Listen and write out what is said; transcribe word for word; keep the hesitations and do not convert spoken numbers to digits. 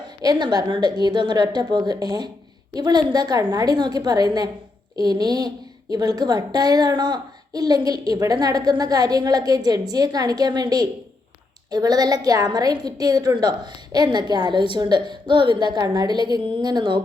എന്നും പറഞ്ഞുകൊണ്ട് ഗീതു അങ്ങൊരൊറ്റ പോക്ക്. ഏ, ഇവളെന്താ കണ്ണാടി നോക്കി പറയുന്നേ? ഇനി ഇവൾക്ക് വട്ടായതാണോ? ഇല്ലെങ്കിൽ ഇവിടെ നടക്കുന്ന കാര്യങ്ങളൊക്കെ ജഡ്ജിയെ കാണിക്കാൻ വേണ്ടി ഇവള് വല്ല ക്യാമറയും ഫിറ്റ് ചെയ്തിട്ടുണ്ടോ എന്നൊക്കെ ആലോചിച്ചുകൊണ്ട് ഗോവിന്ദ കണ്ണാടിയിലേക്ക് ഇങ്ങനെ നോക്കും.